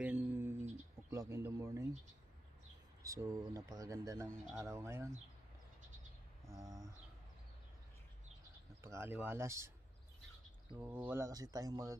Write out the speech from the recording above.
7 o'clock in the morning. So napakaganda ng araw ngayon. Napakaaliwalas. So wala kasi tayong.